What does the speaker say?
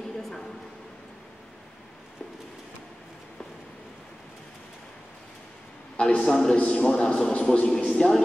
Spirito Santo. Alessandro e Simona sono sposi cristiani.